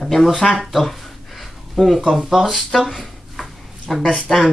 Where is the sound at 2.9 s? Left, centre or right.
Centre.